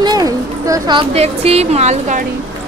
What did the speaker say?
নেই তো, সব দেখছি মালগাড়ি।